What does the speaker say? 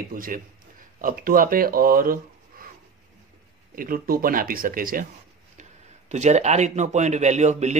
આપ્યું છે. Up to આપે ઓર એટલું ટુ પણ આપી શકે છે. તો જ્યારે આ રીતનો point value of building.